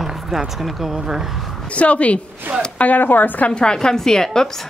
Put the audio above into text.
That's going to go over. Sophie, what? I got a horse. Come try, come see it. Oops.